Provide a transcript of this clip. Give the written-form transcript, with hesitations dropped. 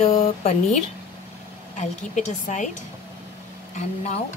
The paneer, I'll keep it aside, and now